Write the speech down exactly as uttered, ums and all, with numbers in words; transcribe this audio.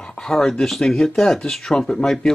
hard this thing hit that. This trumpet might be